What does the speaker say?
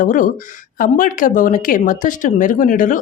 ಅವರು ಅಂಬೇಡ್ಕರ್ ಭವನಕ್ಕೆ ಮತ್ತಷ್ಟು ಮೆರುಗು ನೀಡಲು.